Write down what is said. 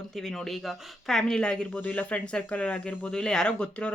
ಅಂತೀವಿ ನೋಡಿ, ಈಗ ಫ್ಯಾಮಿಲಿಲಾಗಿರ್ಬೋದು, ಇಲ್ಲ ಫ್ರೆಂಡ್ ಸರ್ಕಲಲ್ಲಾಗಿರ್ಬೋದು, ಇಲ್ಲ ಯಾರೋ ಗೊತ್ತಿರೋರು.